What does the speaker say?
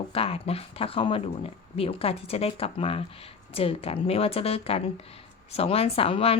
อกาสนะ ถ้าเข้ามาดูเนี่ย มีโอกาสที่จะได้กลับมาเจอกัน ไม่ว่าจะเลิกกัน2 วัน 3 วัน